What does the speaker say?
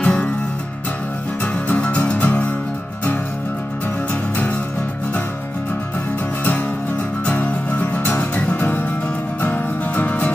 (no speech)